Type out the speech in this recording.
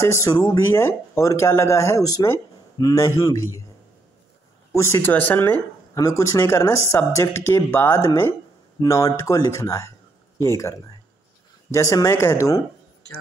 से शुरू भी है और क्या लगा है उसमें, नहीं भी है। उस सिचुएशन में हमें कुछ नहीं करना है, सब्जेक्ट के बाद में नॉट को लिखना है, यही करना है। जैसे मैं कह दूं।